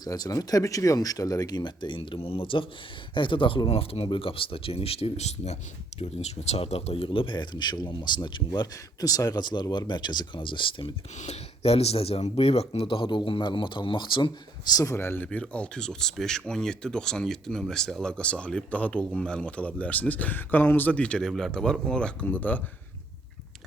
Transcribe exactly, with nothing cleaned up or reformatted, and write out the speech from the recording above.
İzləyicilərimiz, təbii ki, real müştərilərə qiymətdə endirim olunacaq. Həyətə daxil olan avtomobil qapısı da genişdir. Üstünə gördüyünüz kimi çardaq da yığılıb, həyətin işıqlanmasına kimi var. Bütün sayğaclar var, mərkəzi kanalizasiya sistemidir. Dəyərli izləyicilərim, bu ev haqqında daha dolğun məlumat almaq üçün sıfır əlli bir altı yüz otuz beş on yeddi doxsan yeddi nömrəsi ilə əlaqə saxlayıb daha dolğun məlumat ala bilərsiniz. Kanalımızda digər evlər də var. Onlar haqqında da